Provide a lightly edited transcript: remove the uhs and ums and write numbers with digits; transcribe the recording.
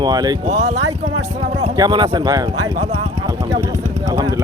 আলাইকুম। ওয়ালাইকুম আসসালাম রহমতুল্লাহ। কেমন আছেন ভাই? ভাই ভালো, আপনি কেমন আলহামদুলিল্লাহ। আছেন? আলহামদুলিল্লাহ।